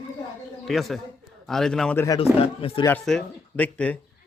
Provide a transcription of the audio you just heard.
ঠিক আছে। আর এই জন্য আমাদের হেড উস্তাদ মিস্ত্রি আসছে দেখতে।